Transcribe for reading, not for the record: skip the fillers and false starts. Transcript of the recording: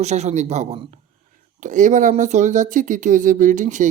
প্রশাসনিক ভবন। তো এবার আমরা চলে যাচ্ছি তৃতীয় যে বিল্ডিং, সেই।